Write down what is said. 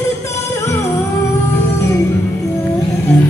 Bertarung.